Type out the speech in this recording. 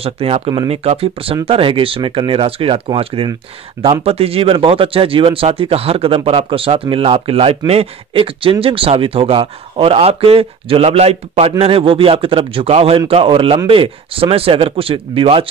सकते हैं। आपके मन में काफी प्रसन्नता रहेगी इस समय कन्या राशि के जातकों। आज के दिन दाम्पत्य जीवन बहुत अच्छा है। जीवन साथी का हर कदम पर आपका साथ मिलना आपकी लाइफ में एक चेंजिंग साबित होगा और आपके जो love life partner है वो भी आपकी तरफ झुकाव है उनका। और लंबे समय से अगर कुछ विवाद